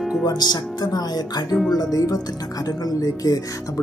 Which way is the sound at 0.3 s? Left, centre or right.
Left.